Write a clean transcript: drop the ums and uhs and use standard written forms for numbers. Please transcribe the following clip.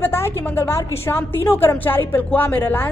बताया कि मंगलवार की शाम तीनों कर्मचारी पिलखुआ में रिलायंस।